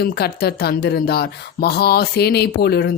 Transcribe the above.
கர்த்தர் தந்திருந்தார். மகா சேனை போல்.